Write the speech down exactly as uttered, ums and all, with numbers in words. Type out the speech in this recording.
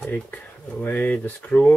Take away the screw.